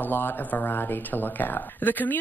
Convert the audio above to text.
A lot of variety to look at. The community.